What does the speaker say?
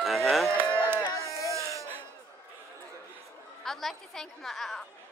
I'd like to thank my